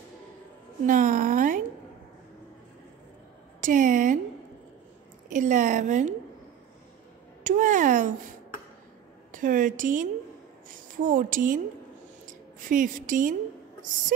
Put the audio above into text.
9, 10, 11, 12, 13, 14, 15,